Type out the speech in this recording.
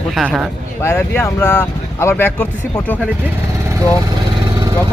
হ্যাঁ হ্যাঁ। পায়রা দিয়ে আমরা আবার ব্যাক করতেছি পটুয়াখালীতে। তো।